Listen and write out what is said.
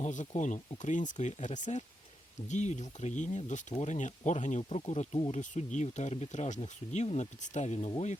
Закону Української РСР діють в Україні до створення органів прокуратури, судів та арбітражних судів на підставі нової.